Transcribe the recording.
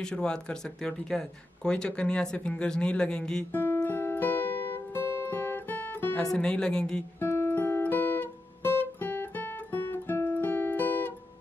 शुरुआत कर सकते हो, ठीक है। कोई चक्कर नहीं, ऐसे फिंगर्स नहीं लगेंगी, ऐसे नहीं लगेंगी।